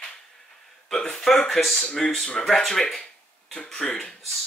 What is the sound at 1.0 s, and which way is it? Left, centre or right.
Speech, centre.